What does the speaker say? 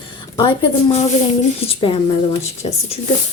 iPad'in mavi rengini hiç beğenmedim açıkçası. Çünkü